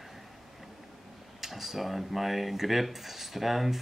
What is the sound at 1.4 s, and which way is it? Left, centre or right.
Speech, centre.